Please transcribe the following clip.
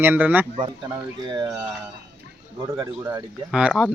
ಏನ್ರಣ್ಣ? ನಾವೀಗ ಗೌಡ್ರ ಗಾಡಿ ಕೂಡ ಆಡಿದ್ದೆ. ಹಾಂ.